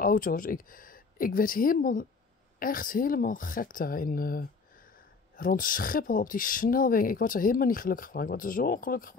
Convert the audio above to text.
Auto's. Ik werd helemaal, echt helemaal gek daar rond Schiphol op die snelweg. Ik word er helemaal niet gelukkig van. Ik word er zo ongelukkig.